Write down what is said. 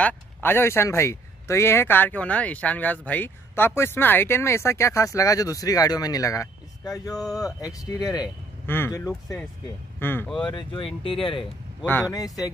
आ जाओ ईशान भाई। तो ये है कार के ओनर ईशान व्यास भाई। तो आपको इसमें i10 में ऐसा क्या खास लगा जो दूसरी गाड़ियों में नहीं लगा? इसका जो एक्सटीरियर है, जो लुक्स है इसके, और जो इंटीरियर है वो दोनों ही।